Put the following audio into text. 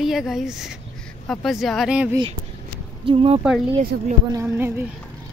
है गाइस, वापस जा रहे हैं अभी। जुम्मा पढ़ लिया सब लोगों ने, हमने भी।